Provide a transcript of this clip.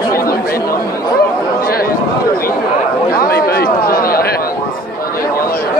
Red numbers. Yeah. Maybe. Yeah.